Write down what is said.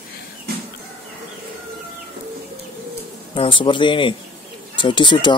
Nah, seperti ini. Jadi sudah